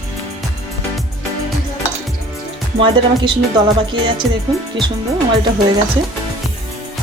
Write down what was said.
ময়দাটা আমার কি সুন্দর দলা পাকিয়ে যাচ্ছে, দেখুন কি সুন্দর আমার এটা হয়ে গেছে।